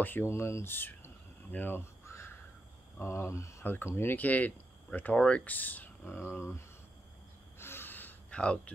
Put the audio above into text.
Humans, you know, how to communicate, rhetorics, how to